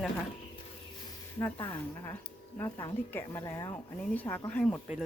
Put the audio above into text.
นะคะ หน้าต่างนะคะ หน้าต่างที่แกะมาแล้ว อันนี้นิชาก็ให้หมดไปเลย